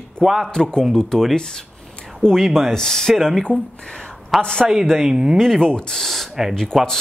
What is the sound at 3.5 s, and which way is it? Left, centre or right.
Speech, right.